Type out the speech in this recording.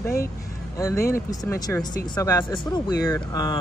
And then if you submit your receipt, so guys, it's a little weird.